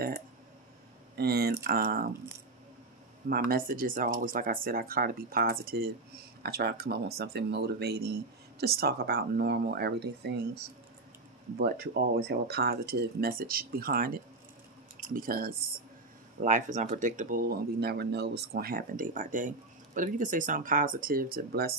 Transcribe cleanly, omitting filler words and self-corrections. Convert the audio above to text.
That. And my messages are always, like I said, I try to be positive. I try to come up with something motivating. Just talk about normal, everyday things. But to always have a positive message behind it, because life is unpredictable and we never know what's going to happen day by day. But if you can say something positive to bless